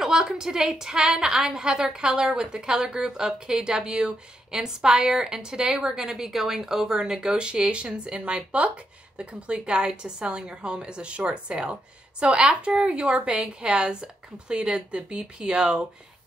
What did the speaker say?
Welcome to day 10. I'm Heather Keller with the Keller Group of KW Inspire, and today we're going to be going over negotiations in my book, The Complete Guide to Selling Your Home as a Short Sale. So after your bank has completed the BPO